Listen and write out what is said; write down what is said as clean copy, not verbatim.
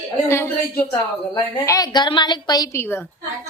અરે હું જ રહી ગયો ચા વગર લાઈને. એ ઘર માલિક પૈ પીવે.